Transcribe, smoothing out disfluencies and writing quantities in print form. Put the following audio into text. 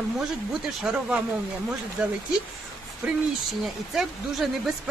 Може бути шарова молнія, може залетіти в приміщення, і це дуже небезпечно.